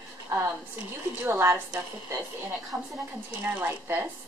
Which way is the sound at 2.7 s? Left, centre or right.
Right.